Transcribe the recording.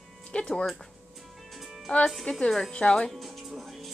Get to work. Let's get to work, shall we?